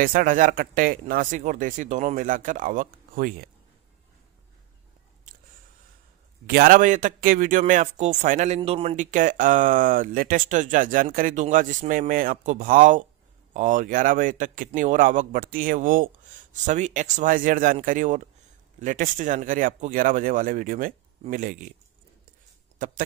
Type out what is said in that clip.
63,000 कट्टे नासिक और देसी दोनों मिलाकर आवक हुई है। 11 बजे तक के वीडियो में आपको फाइनल इंदौर मंडी के लेटेस्ट जानकारी दूंगा, जिसमें मैं आपको भाव और 11 बजे तक कितनी और आवक बढ़ती है वो सभी XYZ जानकारी और लेटेस्ट जानकारी आपको 11 बजे वाले वीडियो में मिलेगी। तब तक।